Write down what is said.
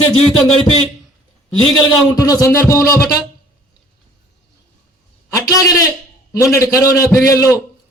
జీవితం గడిపి లీగల్గా ఉంటున్న సందర్భం లోపట అట్లాగనే మొన్నటి కరోనా పీరియడ్లో.